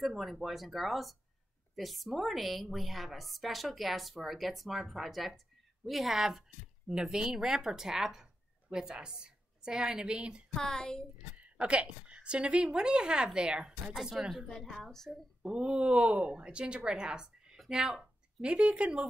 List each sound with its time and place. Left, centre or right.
0.0 s a woman's voice: centre
10.5 s speech: centre
11.3 s a woman's voice: right
13.9 s a woman's voice: centre
15.0 s a woman's voice: centre